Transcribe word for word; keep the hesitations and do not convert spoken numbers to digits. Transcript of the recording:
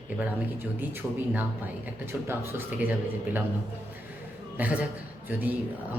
এবার আমি কি যদি ছবি না পাই, একটা ছোট্ট আফসোস থেকে যাবে যে পেলাম না। দেখা যাক যদি।